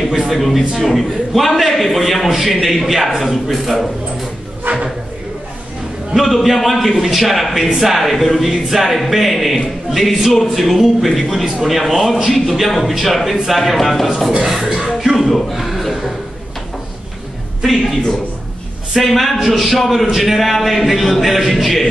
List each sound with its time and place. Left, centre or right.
0.3 s a man's voice: centre
4.7 s a sound: right
6.1 s a man's voice: centre
18.9 s a man's voice: centre